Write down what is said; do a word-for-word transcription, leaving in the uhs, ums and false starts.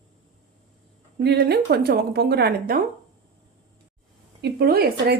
నీళ్ళని కొంచెం ఒక పొంగు రానిద్దాం. ఇప్పుడు ఎసరై.